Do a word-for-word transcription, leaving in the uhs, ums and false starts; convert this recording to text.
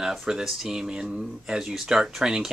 uh, for this team in as you start training camp?